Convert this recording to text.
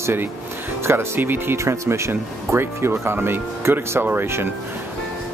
City. It's got a CVT transmission, great fuel economy, good acceleration.